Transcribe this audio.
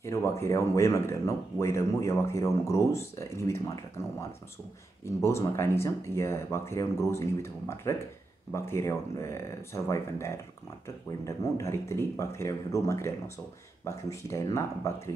ሄዶ ባክቴሪያውን ወይ መግደል ነው ወይ ደግሞ የባክቴሪያውን growth inhibit ማድረግ ነው ማለት ነው። So in both mechanism የባክቴሪያውን growth inhibit በማድረግ ባክቴሪያውን survive እንዳያደርግ ማድረግ ወይም ደግሞ directly ባክቴሪያውን ሄዶ መግደል ነው። So bactericidal እና